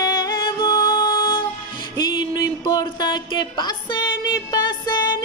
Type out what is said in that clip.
Y no importa que pasen y pasen.